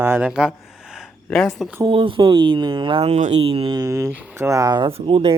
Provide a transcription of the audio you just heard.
นะคะ และสักครู่สู่อีกหนึ่งรังอีกหนึ่งกล่าวแล้วสักครู่แดง